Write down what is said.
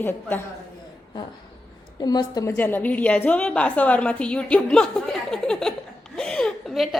શકતા. હા, ને મસ્ત મજાના વિડીયા જોવે બા સવારમાંથી યુટ્યુબમાં બેઠા.